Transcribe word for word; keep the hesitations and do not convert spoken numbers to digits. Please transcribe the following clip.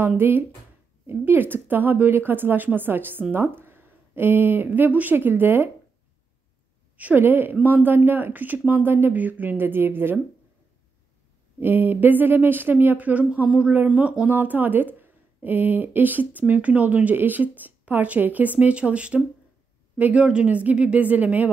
Değil, bir tık daha böyle katılaşması açısından. Ee, ve bu şekilde şöyle mandalina, küçük mandalina büyüklüğünde diyebilirim. Ee, bezeleme işlemi yapıyorum. Hamurlarımı on altı adet e, eşit, mümkün olduğunca eşit parçaya kesmeye çalıştım. Ve gördüğünüz gibi bezelemeye